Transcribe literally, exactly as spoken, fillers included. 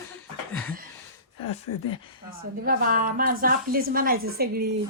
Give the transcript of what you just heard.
असं ते. असू दे बाबा, माणसं आपलीच म्हणायची सगळी.